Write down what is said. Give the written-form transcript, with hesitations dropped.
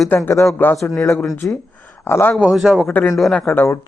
అడుగుతాం కదా ఒక గ్లాసు నీళ్ళ గురించి, అలాగ బహుశా 1 2 అని అక్కడ.